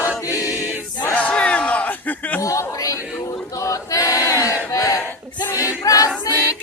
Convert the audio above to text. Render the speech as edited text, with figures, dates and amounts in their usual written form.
Машина! Бо прийду до тебе три праздники.